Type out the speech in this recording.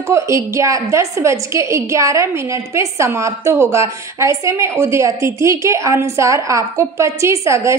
को 10:11 पे समाप्त होगा। ऐसे में उदयतिथि के अनुसार आपको 25 अगस्त।